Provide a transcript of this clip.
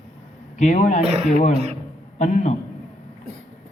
केवळ आणि केवळ अन्न.